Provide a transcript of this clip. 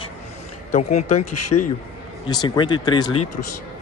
Então, com o tanque cheio de 53 litros,